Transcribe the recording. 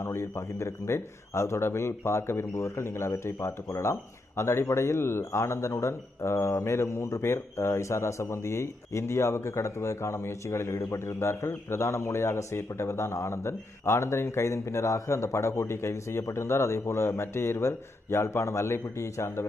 காணொலியில் பகிர்ந்திருக்கின்றேன். அது தொடர்பில் பார்க்க விரும்புபவர்கள் நீங்கள் அவற்றை பார்த்துக் கொள்ளலாம். அந்த அடிப்படையில் ஆனந்தனுடன் மேலும் 3 பேர் இஷாரா செவ்வந்தியை இந்தியாவுக்கு கடத்துவதற்கான முயற்சிகளில் ஈடுபட்டிருந்தார்கள். பிரதான மூளையாக செயற்பட்டவர் தான் ஆனந்தன். ஆனந்தனின் கைதின் பின்னராக அந்த படகோட்டி கைது செய்யப்பட்டிருந்தார். அதே போல மற்ற இருவர் யாழ்ப்பாணம் அல்லைப்பட்டியை சார்ந்தவர்.